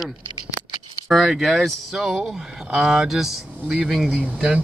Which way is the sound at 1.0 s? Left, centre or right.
Centre.